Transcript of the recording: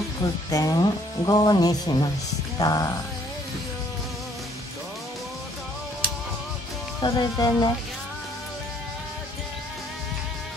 6.5にしました。それでね。